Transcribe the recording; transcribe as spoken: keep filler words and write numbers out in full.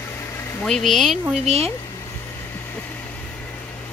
Muy bien, muy bien.